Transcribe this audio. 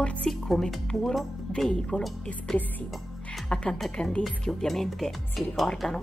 Come puro veicolo espressivo. Accanto a Kandinsky ovviamente si ricordano